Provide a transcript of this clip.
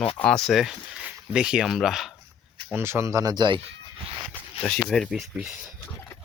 আছে, দেখি আমরা অনুসন্ধানে যাই চাষি ভাইয়ের পিস পিস।